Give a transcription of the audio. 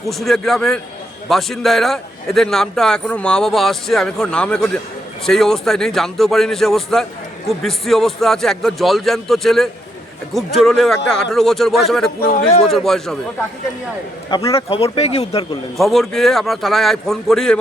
কুশুরিয়া গ্রামের বাসিন্দা এরা। এদের নামটা এখনও মা বাবা আসছে, আমি এখন নাম এখন সেই অবস্থায় নেই, জানতেও পারিনি সে অবস্থায়। খুব বিশ্রী অবস্থা আছে, একদম জলজ্যান্ত ছেলে, খুব জোর হলেও একটা 18 বছর বয়স হবে, একটা 20-19 বছর বয়স হবে। আপনারা খবর পেয়ে গিয়ে উদ্ধার করলেন? খবর পেয়ে আমরা থানায় ফোন করি।